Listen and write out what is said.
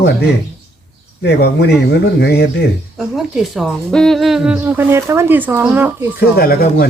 วดดิ เลขออกมื้อนี้มื้อรุ่นก็เฮ็ดดิ เออ วันที่ 2 เพิ่นเฮ็ดแต่วันที่ 2 เนาะ คือกันแล้วก็งวด